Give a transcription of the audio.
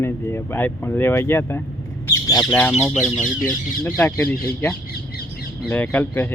IPhone લેવા ગયા હતા, એટલે આપણે આ મોબાઈલમાં વિડીયો શૂટ નતા કરી શક્યા. એટલે કલ્પેશ.